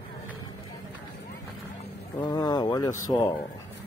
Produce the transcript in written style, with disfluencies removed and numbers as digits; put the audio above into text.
Ah, olha só.